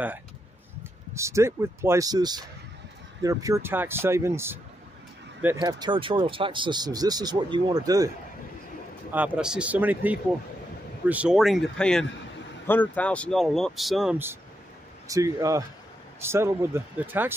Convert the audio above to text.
Stick with places that are pure tax havens, that have territorial tax systems. This is what you want to do. But I see so many people resorting to paying $100,000 lump sums to settle with the tax.